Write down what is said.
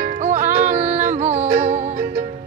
Och alla mål.